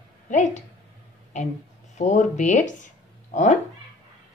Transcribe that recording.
right? And 4 beads on.